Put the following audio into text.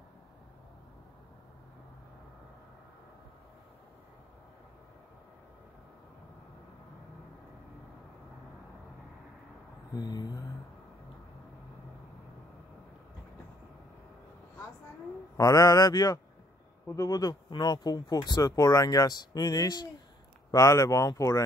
آره بیا. بدو بدو. اونا پر رنگ است. میبینیش؟ بله با هم پر رنگ.